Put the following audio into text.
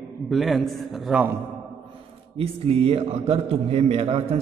Blanks round. इसलिए अगर तुम्हें मैराथन।